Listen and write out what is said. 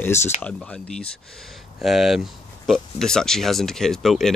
It's just hiding behind these, but this actually has indicators built in.